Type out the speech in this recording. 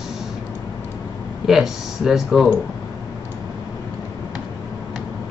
Yes, let's go.